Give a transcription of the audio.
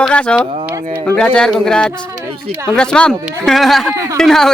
Wakas, oh. Congrats, sir. Congrats. Congrats, ma'am.